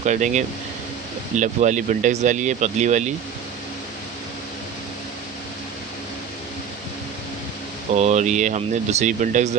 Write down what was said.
कर देंगे। लेफ्ट वाली पेंटेक्स डाली है, पतली वाली, और ये हमने दूसरी पेंटेक्स।